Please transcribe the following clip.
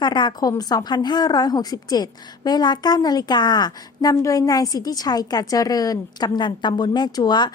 ราคม 2567 เวลา 9 นาฬิกา นำโดยนายสิทธิชัยกาจเจริญ กำนันตำบลแม่จั๊ว